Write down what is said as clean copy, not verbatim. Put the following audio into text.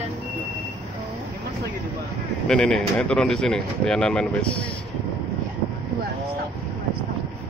Ini turun di sini, Tiananmen West. Dua stop, dua stop.